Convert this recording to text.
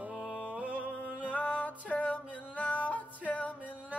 Oh, now tell me now, tell me now.